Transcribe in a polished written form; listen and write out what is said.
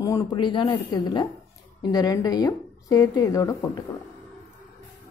3 புள்ளி தானே இருக்குது இதில். இந்த ரெண்டையும் சேர்த்து இதோட போட்டுக்கலாம்.